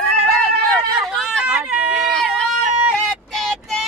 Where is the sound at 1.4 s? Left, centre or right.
Centre.